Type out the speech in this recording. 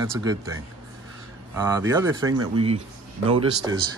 That's a good thing. The other thing that we noticed is